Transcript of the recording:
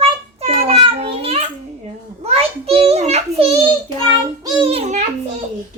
ચલાવીને બોલતી નથી, ચાલતી નથી.